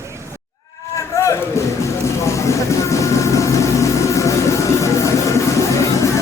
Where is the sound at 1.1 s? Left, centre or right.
Left.